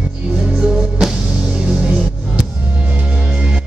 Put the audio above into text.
Even though you may.